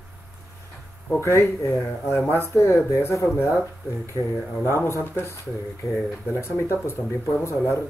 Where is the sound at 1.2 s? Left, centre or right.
Left.